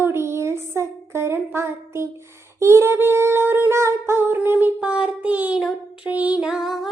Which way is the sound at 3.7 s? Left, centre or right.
Right.